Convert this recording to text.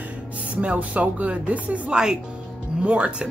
Smells so good. This is like more to